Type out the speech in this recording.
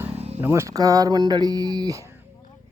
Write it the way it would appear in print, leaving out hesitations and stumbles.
नमस्कार मंडळी.